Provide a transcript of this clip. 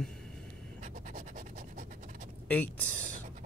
8.